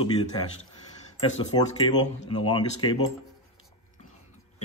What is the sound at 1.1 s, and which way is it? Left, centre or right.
Speech, centre.